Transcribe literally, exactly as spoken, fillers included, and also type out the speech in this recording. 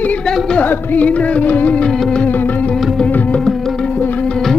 ڏنگ حسينن۔